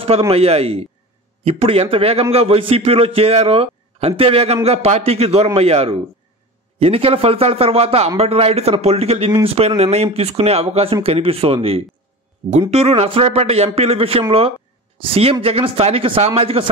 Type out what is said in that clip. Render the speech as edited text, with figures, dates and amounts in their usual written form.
వివాదాస్పదమయ్యాయి. ఇప్పుడు ఎంత వేగంగా వైసీపీలో చేరారో అంతే వేగంగా పార్టీకి దూరమయ్యారు. ఎన్నికల ఫలితాల తర్వాత అంబటి రాయుడు తన పొలిటికల్ ఇన్నింగ్స్ పైన నిర్ణయం తీసుకునే అవకాశం కనిపిస్తోంది. గుంటూరు, నర్సరావుపేట ఎంపీల విషయంలో సీఎం జగన్ స్థానిక సామాజిక